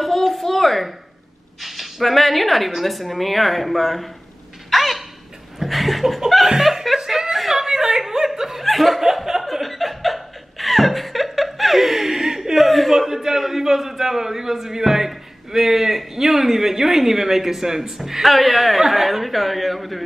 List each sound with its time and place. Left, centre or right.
0.0 s a sound: centre
1.6 s speech: centre
4.6 s a sound: centre
5.6 s laughter: centre
6.9 s chuckle: centre
7.5 s a sound: centre
8.4 s laughter: centre
8.6 s laughter: centre
9.0 s chuckle: centre
9.5 s chuckle: centre
12.5 s chuckle: centre
12.9 s a man's voice: centre
18.2 s speech: centre